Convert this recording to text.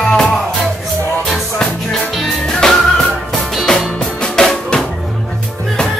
As warm as I can be.